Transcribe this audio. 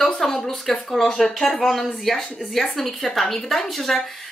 Tą samą bluzkę w kolorze czerwonym z jasnymi kwiatami. Wydaje mi się, że